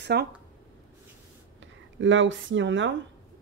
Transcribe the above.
Ça. Là aussi, il y en a.